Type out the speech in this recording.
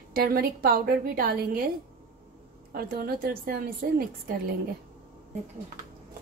Turmeric powder भी डालेंगे और दोनों तरफ से हम इसे मिक्स कर लेंगे। देखो।